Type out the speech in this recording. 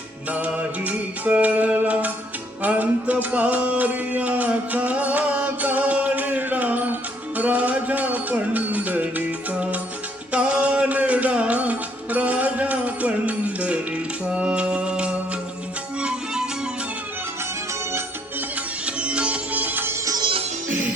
नाही कळला अंत पारियाचा कानडा राजा पंढरीचा, कानडा राजा पंढरीचा.